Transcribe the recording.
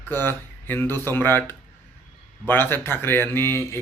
Hindu सम्राट बाळासाहेब ठाकरे यांनी.